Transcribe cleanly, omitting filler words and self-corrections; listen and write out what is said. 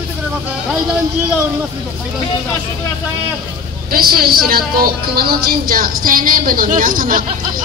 階段10段おります。武州白子熊野神社青年部の皆様。